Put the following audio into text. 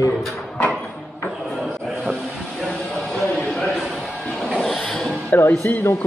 Alors ici, donc,